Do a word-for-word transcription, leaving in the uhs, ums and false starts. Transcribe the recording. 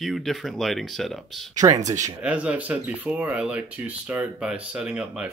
Few different lighting setups. Transition. As I've said before, I like to start by setting up my